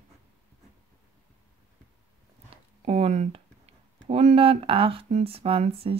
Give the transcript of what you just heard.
Und 128.